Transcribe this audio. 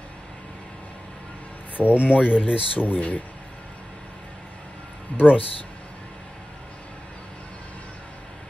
For Omoyele Sowore. Bros.